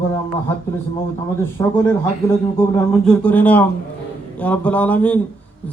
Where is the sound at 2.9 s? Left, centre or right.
Centre.